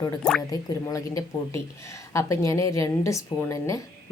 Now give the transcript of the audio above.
കൊടുക്കുന്നത് കുരുമുളകിന്റെ പൊടി. അപ്പം ഞാൻ 2 സ്പൂൺ തന്നെ.